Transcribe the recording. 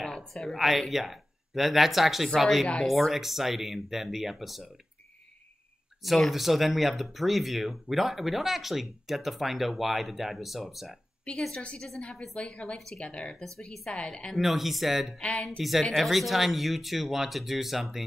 Well to everybody. That's actually probably more exciting than the episode. So then we have the preview. We don't actually get to find out why the dad was so upset. Because Darcy doesn't have her life together. That's what he said. And no, he said every time you two want to do something,